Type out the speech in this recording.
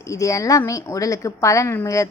இது எல்லாமே உடலுக்கு பல நன்மைகளை.